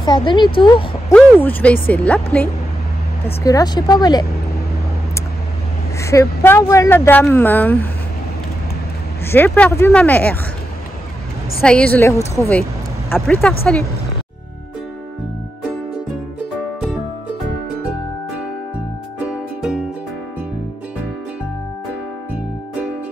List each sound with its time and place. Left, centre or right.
0.0 s a woman's voice: centre
1.1 s speech: centre
5.9 s speech: centre
9.2 s speech: centre
11.6 s speech: centre
19.1 s music: centre